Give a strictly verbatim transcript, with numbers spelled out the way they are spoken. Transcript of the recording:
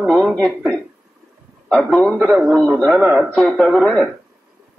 நீங்கிட்டு அப்படிங்கிற ஒண்ணுதான் ஆச்சே தவிர.